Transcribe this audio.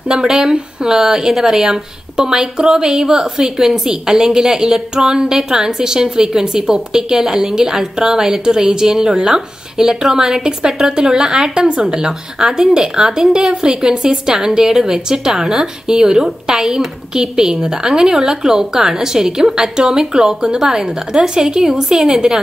നമ്മുടെ എന്താ പറയുക, ഇപ്പോൾ മൈക്രോവേവ് ഫ്രീക്വൻസി അല്ലെങ്കിൽ ഇലക്ട്രോണിന്റെ ട്രാൻസിഷൻ ഫ്രീക്വൻസി, ഇപ്പോൾ ഒപ്റ്റിക്കൽ അല്ലെങ്കിൽ അൾട്രാ വയലറ്റ് റീജിയനിലുള്ള ഇലക്ട്രോമാഗ്നറ്റിക് സ്പെക്ട്രത്തിലുള്ള ആറ്റംസ് ഉണ്ടല്ലോ, അതിന്റെ ഫ്രീക്വൻസി സ്റ്റാൻഡേർഡ് വെച്ചിട്ടാണ് ഈ ഒരു ടൈം കീപ്പ് ചെയ്യുന്നത്. അങ്ങനെയുള്ള ക്ലോക്കാണ് ശരിക്കും അറ്റോമിക് ക്ലോക്ക് എന്ന് പറയുന്നത്. അത് ശരിക്കും യൂസ് ചെയ്യുന്നത് എന്തിനാന്ന്